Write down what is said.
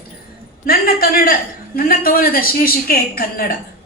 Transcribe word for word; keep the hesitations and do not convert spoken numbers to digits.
ನನ್ನ ಕನ್ನಡ ನನ್ನ ಕವನದ ಶೀರ್ಷಿಕೆ ಕನ್ನಡ.